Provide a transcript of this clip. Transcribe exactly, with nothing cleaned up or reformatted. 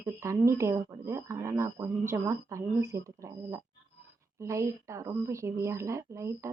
தண்ணி தேவைப்படுது, அதனால் நான் கொஞ்சமாக தண்ணி சேர்த்துக்கிறேன். இதில் லைட்டாக, ரொம்ப ஹெவியாக இல்லை, லைட்டாக.